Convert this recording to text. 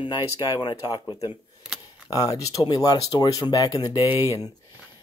Nice guy when I talked with him. Just told me a lot of stories from back in the day, and